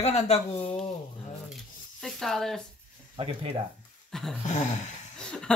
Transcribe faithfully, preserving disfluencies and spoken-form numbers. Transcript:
내가 난다고. Six dollars. I can pay that.